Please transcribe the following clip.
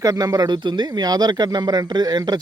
Card number అడుగుతుంది. మీ Aadhaar card number enter.